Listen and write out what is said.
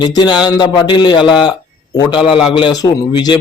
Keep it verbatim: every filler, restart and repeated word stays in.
नितीन आनंदा पाटील याला ओटाला लागले असून विजय.